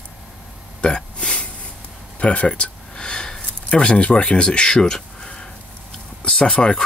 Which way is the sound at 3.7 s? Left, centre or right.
Left.